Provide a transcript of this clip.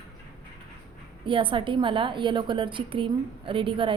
यासाठी मला येलो कलरची क्रीम रेडी करायची.